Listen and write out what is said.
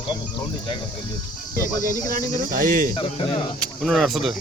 ఉండు.